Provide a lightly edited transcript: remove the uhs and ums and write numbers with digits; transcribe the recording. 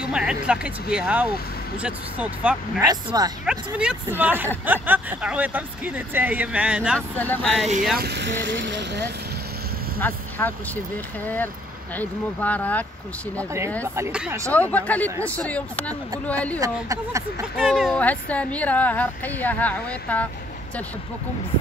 اليوم عاد تلاقيت بها وجات في الصدفة مع الصباح، مع 8 الصباح. عويطه مسكينه حتى هي معنا. السلام عليكم، بخيرين لاباس، مع الصحة كلشي بخير، عيد مبارك، كلشي لاباس. باقا لي 12 باقا لي 12 يوم، خصنا نقولوها لهم. وها سميرة، ها رقيه، ها عويطه، تنحبكم.